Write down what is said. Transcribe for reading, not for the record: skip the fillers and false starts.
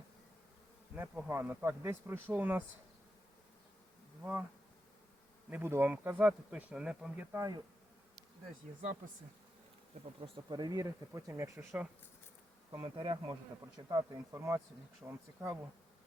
Непогано. Так, десь пройшов у нас два. Не буду вам казати, точно не пам'ятаю. Десь є записи. Треба просто перевірити. Потім, якщо що, в коментарях можете прочитати інформацію, якщо вам цікаво.